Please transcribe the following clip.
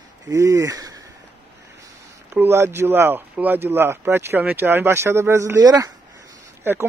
E pro lado de lá, ó, pro lado de lá, praticamente a Embaixada Brasileira é como